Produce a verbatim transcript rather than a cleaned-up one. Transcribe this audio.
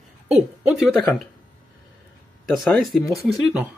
Oh, und sie wird erkannt. Das heißt, die Maus funktioniert noch.